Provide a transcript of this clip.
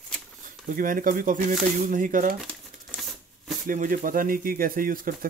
क्योंकि मैंने कभी coffee maker use नहीं करा, इसलिए मुझे पता नहीं कि कैसे यूज़ कर सकते।